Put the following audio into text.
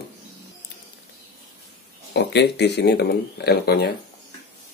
Oke, di sini teman elko-nya.